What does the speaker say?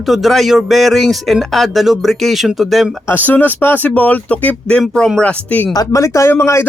To dry your bearings and add the lubrication to them as soon as possible to keep them from rusting. At balik tayo, mga idol.